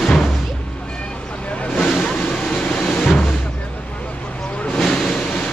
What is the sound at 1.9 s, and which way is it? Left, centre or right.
Vehicle, centre.